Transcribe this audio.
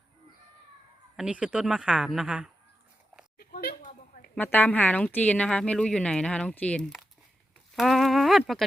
อันนี้คือต้นมะขามนะคะ มาตามหาน้องจีนนะคะ ไม่รู้อยู่ไหนนะคะ น้องจีน พาดพากัน